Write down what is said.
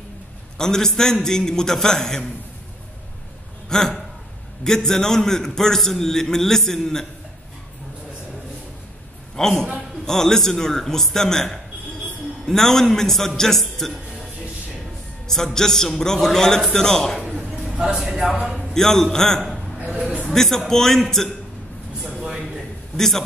Understanding متفهم. ها، get the noun من person من listen. عمر. Listener مستمع. Noun من suggest. Suggestion، برافو، اللي هو الاقتراح. خلاص حل يا عمر. يلا ها، disappoint. Disappointed.